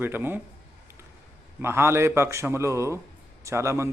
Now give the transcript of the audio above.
పీఠము. మహాలయ పక్షములో చాలామంది.